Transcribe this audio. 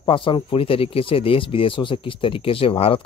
पासवान पूरी तरीके से देश विदेशों से किस तरीके से भारत।